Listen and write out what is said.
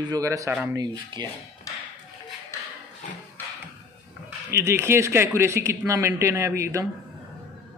वगैरह सारा हमने यूज़ किया है। ये देखिए इसका एक्यूरेसी कितना मेंटेन है अभी एकदम।